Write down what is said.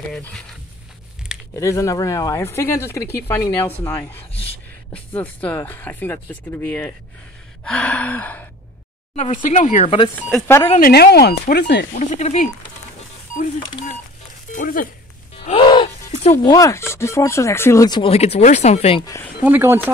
Good. It is another nail. I think I'm just gonna keep finding nails tonight. That's just, I think that's just gonna be it. Another signal here, but it's better than the nail ones. What is it? What is it gonna be? What is it? What is it? It's a watch. This watch actually looks like it's worth something. Let me go inside.